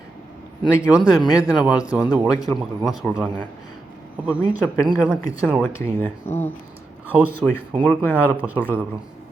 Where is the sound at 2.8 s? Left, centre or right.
Centre.